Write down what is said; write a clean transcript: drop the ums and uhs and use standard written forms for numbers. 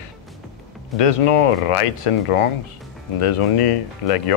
There's no rights and wrongs. There's only like your